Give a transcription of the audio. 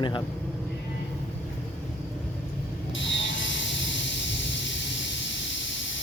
นะครับ